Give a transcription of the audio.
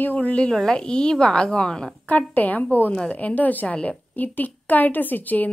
ഈ ഉള്ളിലുള്ള ഈ ഭാഗമാണ് കട്ട് ചെയ്യാൻ പോകുന്നത്. എന്താ വെച്ചാൽ ഈ തിക്കായിട്ട് സ്റ്റിച്ച് ചെയ്യുന്ന.